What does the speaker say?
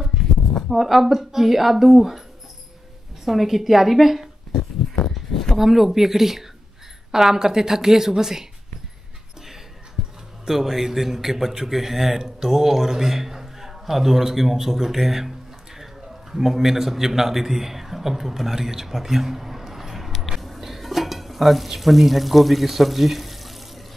और अब ये आदू सोने की तैयारी में। अब हम लोग भी एक घड़ी आराम करते, थक गए सुबह से। तो भाई दिन के बज चुके हैं 2 और अभी आदू और उसकी मॉम सो के उठे हैं। मम्मी ने सब्जी बना दी थी, अब वो बना रही है चपातियाँ। आज बनी है गोभी की सब्जी।